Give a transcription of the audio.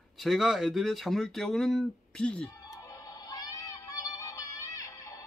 제가 애들의 잠을 깨우는 비기.